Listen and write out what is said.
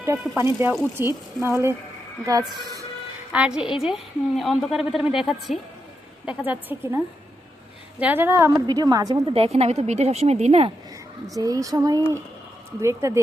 একটু একটু পানি দেওয়া উচিত, নাহলে গাছ। আর যে এই যে অন্ধকারের ভেতরে আমি দেখাচ্ছি, দেখা যাচ্ছে কিনা। যারা যারা আমার ভিডিও মাঝে মধ্যে দেখেন, আমি তো ভিডিও সবসময় দিই না, যেই সময় দু একটা।